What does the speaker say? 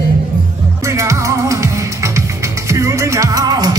Me now, kill me now.